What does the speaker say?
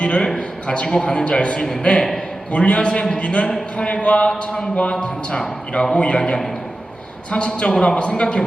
무기를 가지고 가는지 알 수 있는데 골리앗의 무기는 칼과 창과 단창이라고 이야기합니다. 상식적으로 한번 생각해.